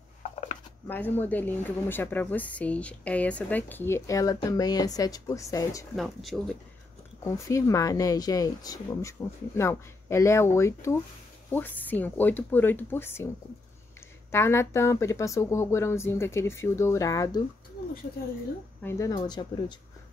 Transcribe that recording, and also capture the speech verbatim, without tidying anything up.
Mais um modelinho que eu vou mostrar pra vocês é essa daqui. Ela também é sete por sete. Não, deixa eu ver. Confirmar, né, gente? Vamos confirmar. Não, ela é oito por cinco. oito por oito por cinco. Tá na tampa, ele passou o gorgurãozinho com aquele fio dourado. Tu não mostrou que era não? Ainda não, vou deixar por último.